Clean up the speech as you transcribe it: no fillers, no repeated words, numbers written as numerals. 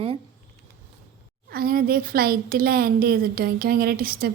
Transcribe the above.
അങ്ങനെ ഇതേ flight land ചെയ്തിട്ടോ. എനിക്ക് ഭയങ്കരമായിട്ട്.